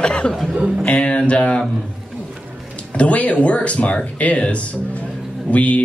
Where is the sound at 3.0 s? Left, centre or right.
Left.